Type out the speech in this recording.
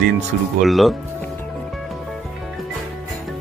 দিন শুরু করলো।